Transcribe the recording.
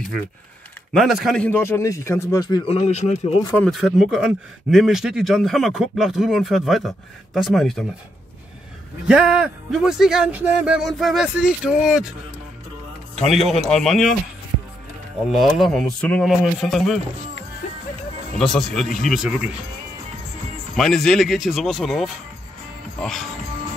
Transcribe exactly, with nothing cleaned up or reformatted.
Ich will. Nein, das kann ich in Deutschland nicht. Ich kann zum Beispiel unangeschnallt hier rumfahren mit fett Mucke an. Neben mir steht die Gendarme, guckt, lacht drüber und fährt weiter. Das meine ich damit. Ja, du musst dich anschnallen, beim Unfall wärst du nicht tot. Kann ich auch in Almanya. Allah, Allah, man muss Zündung anmachen, wenn ich Fenster will. Und das, das hier, ich liebe es hier wirklich. Meine Seele geht hier sowas von auf. Ach.